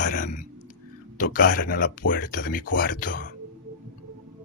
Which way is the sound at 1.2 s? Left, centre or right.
Left.